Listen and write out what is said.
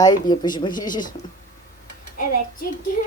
Acayip yapışmış. Evet, çünkü.